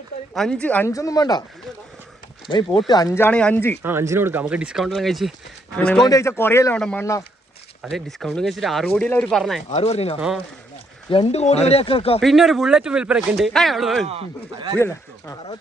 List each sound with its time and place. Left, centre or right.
0.3 s speech: centre
2.5 s speech: centre
3.8 s speech: centre
9.6 s speech: left
10.2 s speech: centre
11.1 s speech: left
12.2 s speech: centre
14.1 s speech: centre
14.8 s speech: centre